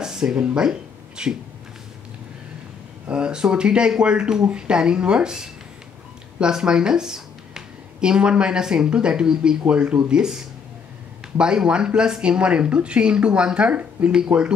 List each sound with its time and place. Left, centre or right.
0.0 s speech: centre
3.1 s speech: centre